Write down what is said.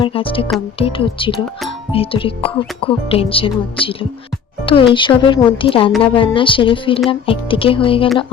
কাজটা কমপ্লিট হচ্ছিল, ভেতরে খুব খুব টেনশন হচ্ছিল। তো এইসবের মধ্যে রান্না বান্না সেরে ফেললাম। একদিকে হয়ে গেল।